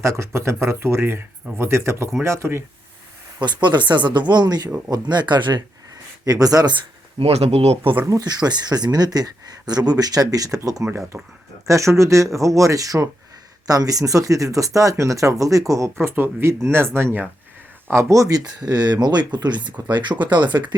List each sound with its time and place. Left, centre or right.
0.0 s speech: right
3.4 s speech: right
4.3 s speech: right
4.9 s speech: right
6.2 s speech: right
7.2 s speech: right
8.2 s speech: right
16.0 s speech: right
18.1 s speech: right